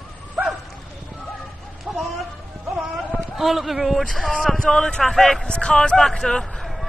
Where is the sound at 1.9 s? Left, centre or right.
Centre.